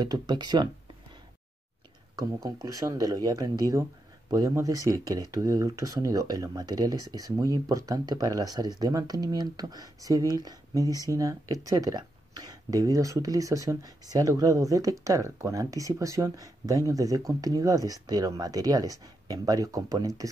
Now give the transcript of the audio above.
Electroinspección. Como conclusión de lo ya aprendido, podemos decir que el estudio de ultrasonido en los materiales es muy importante para las áreas de mantenimiento, civil, medicina, etc. Debido a su utilización, se ha logrado detectar con anticipación daños de discontinuidades de los materiales en varios componentes.